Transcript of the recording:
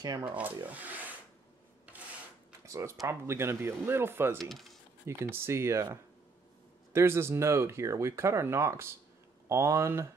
Camera audio. So it's probably going to be a little fuzzy. You can see there's this node here. We've cut our nocks on